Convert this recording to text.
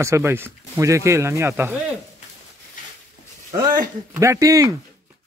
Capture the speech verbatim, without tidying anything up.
असद भाई, मुझे खेलना नहीं आता। बैटिंग।